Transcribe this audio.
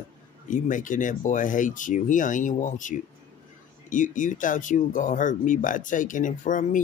You making that boy hate you. He don't even want you. You thought you were gonna hurt me by taking him from me.